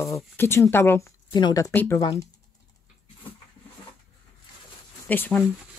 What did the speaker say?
Kitchen towel, you know, that paper one. This one.